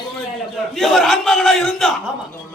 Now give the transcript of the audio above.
நீ ஒரு ஆண்மகனா இருந்தா.